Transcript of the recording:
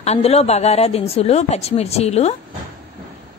అందులో బగారా దినుసులు, పచ్చిమిర్చీలు.